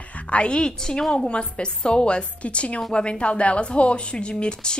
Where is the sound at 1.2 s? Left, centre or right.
Left.